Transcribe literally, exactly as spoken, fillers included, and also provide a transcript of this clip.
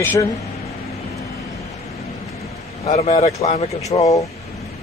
Automatic climate control.